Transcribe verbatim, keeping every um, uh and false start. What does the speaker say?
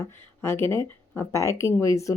ಹಾಗೆಯೇ packing wise.